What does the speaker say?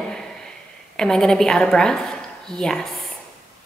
Am I gonna be out of breath? Yes.